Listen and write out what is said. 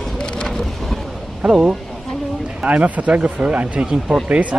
Hello. Hello. I'm a photographer. I'm taking portraits.